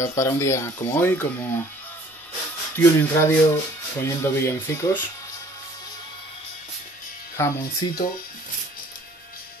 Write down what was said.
Para un día como hoy, como TuneIn Radio poniendo villancicos, jamoncito.